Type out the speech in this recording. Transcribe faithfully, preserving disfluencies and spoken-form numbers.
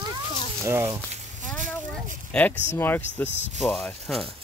Oh. I don't know what. X marks the spot, huh?